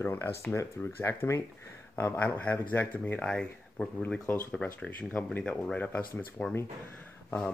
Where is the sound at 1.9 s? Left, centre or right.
Left.